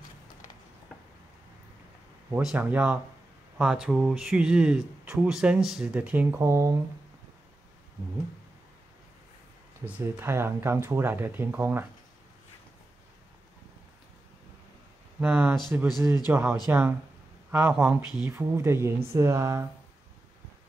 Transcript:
我想要画出旭日初升时的天空，就是太阳刚出来的天空啦。那是不是就好像阿黄皮肤的颜色啊？